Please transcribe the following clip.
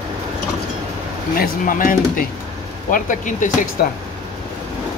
Mesmamente. Cuarta, quinta y sexta.